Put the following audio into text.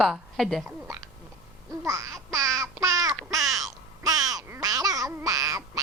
Hadi.